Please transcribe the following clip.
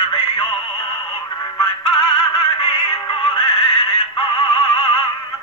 Old. My father, he's called Edison.